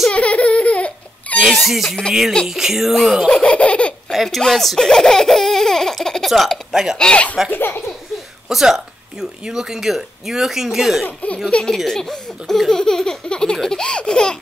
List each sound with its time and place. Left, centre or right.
0.1 s laughter: left
1.4 s speech: centre
3.4 s laughter: centre
4.1 s a sound: centre
4.4 s speech: centre
7.0 s speech: centre
7.5 s a sound: left
8.5 s speech: centre
11.7 s speech: centre